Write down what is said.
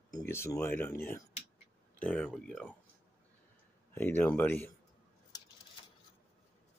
Let me get some light on you. There we go. How you doing, buddy?